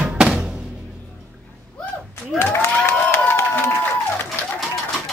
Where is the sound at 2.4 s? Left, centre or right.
Left.